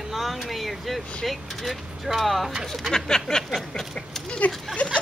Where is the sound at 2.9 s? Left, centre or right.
Centre.